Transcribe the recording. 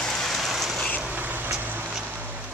(no speech)